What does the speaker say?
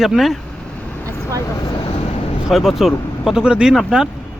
আপনি? 6 বছর। 6 বছর। কত করে দিন আপনার?